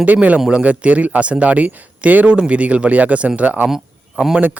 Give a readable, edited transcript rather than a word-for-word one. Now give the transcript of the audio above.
மேளம் முழங்க தேரில் அசைந்தாடி தேரோடும் வீதிகள் வழியாக சென்ற அம்மனுக்கு.